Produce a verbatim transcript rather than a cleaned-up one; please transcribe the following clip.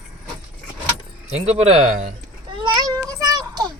எங்கே போகிற? நான் இங்க தான் இருக்கேன்.